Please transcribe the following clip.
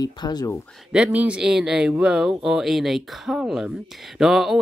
Puzzle. That means in a row or in a column, there are